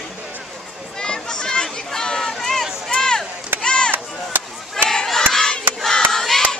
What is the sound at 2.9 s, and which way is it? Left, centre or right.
Chop, centre.